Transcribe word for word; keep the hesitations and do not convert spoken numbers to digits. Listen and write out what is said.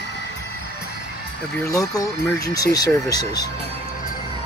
Of your local emergency services.